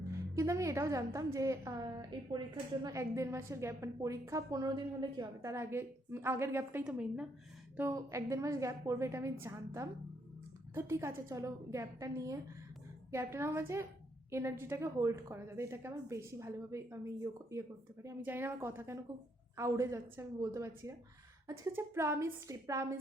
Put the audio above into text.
কিন্তু আমি এটাও জানতাম যে এই পরীক্ষার জন্য 1-1.5 মাসের গ্যাপ, মানে পরীক্ষা 15 দিন হলে কী হবে, তার আগের গ্যাপটাই তো মেইন না, তো 1-1.5 মাস গ্যাপ পড়বে এটা আমি জানতাম। তো ঠিক আছে চলো গ্যাপটা নিয়ে, গ্যাপটা নেওয়া মানে এনার্জিটাকে হোল্ড করা, যাতে এটাকে আমার বেশি ভালোভাবে আমি ইয়ে করতে পারি। আমি জানি না আমার কথা কেন খুব আউড়ে যাচ্ছে, আমি বলতে পারছি না। আজকে হচ্ছে প্রামিস ডে, প্রামিস।